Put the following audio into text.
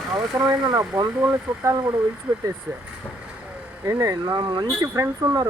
అవసరమైన నా బంధువుల్ని చుట్టాలను కూడా విడిచిపెట్టేసా. ఏంటి, నా మంచి ఫ్రెండ్స్ ఉన్నారు.